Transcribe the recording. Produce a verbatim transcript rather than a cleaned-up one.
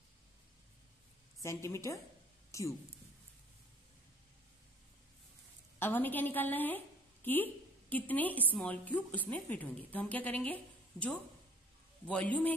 centimetre cube. अब हमें क्या निकालना है कि कितने स्मॉल क्यूब उसमें फिट होंगे। तो हम क्या करेंगे, जो वॉल्यूम है।